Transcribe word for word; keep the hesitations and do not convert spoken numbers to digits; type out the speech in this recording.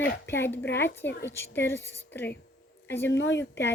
П'ять братів і чотири сестри. А зі мною п'ять.